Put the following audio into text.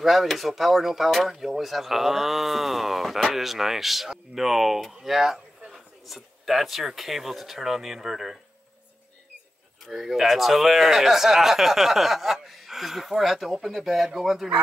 Gravity, so power, no power, you always have water. Oh, that is nice. No. Yeah. So that's your cable to turn on the inverter. There you go. That's hilarious. Because before I had to open the bed, go underneath.